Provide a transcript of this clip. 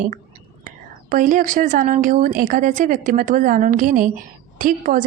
पहिले अक्षर जाणून घेऊन एखाद्याचे व्यक्तिमत्व जाणून घेणे. Think positive.